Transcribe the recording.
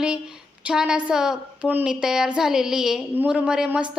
छान असं फोडणी तयार झालेली आहे. मुरमुरे मस्त.